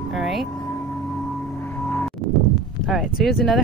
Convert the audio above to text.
All right. All right, so here's another